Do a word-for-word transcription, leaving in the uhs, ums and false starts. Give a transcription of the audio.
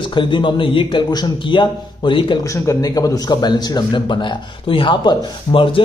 खरीदे में हमने ये कैलकुलेशन किया और ये कैलकुलेशन करने के बाद उसका बैलेंस शीट हमने बनाया। तो यहाँ पर मर्जर।